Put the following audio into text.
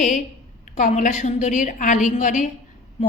কমলা সুন্দরীর আলিঙ্গনে।